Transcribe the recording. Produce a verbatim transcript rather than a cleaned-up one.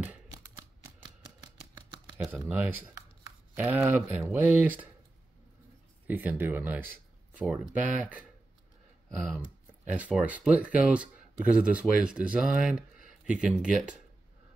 Has a nice ab and waist. He can do a nice forward and back. Um, as far as split goes, because of this way it's designed, he can get